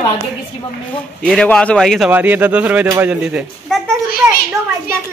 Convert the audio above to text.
किसकी मम्मी को? ये देखो आंसू भाई की सवारी है। 10-10 रुपए दो भाई जल्दी से। 10-10 रुपए लो भाई, 10।